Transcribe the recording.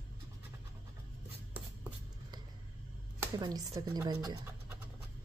Chyba nic z tego nie będzie.